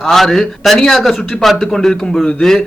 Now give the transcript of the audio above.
6 தனியாக சுற்றி பார்த்து கொண்டிருக்கும் பொழுது.